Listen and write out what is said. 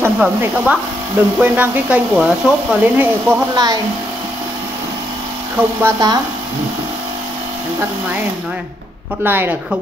Sản phẩm thì các bác đừng quên đăng ký kênh của shop và liên hệ qua hotline 038. Em tắt máy nói hotline là.